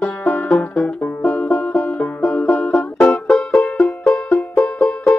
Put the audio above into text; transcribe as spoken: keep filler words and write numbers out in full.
(no speech)